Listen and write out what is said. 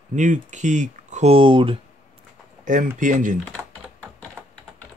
New key code MP engine.